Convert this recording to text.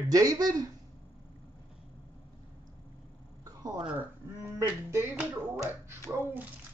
McDavid. Connor McDavid retro.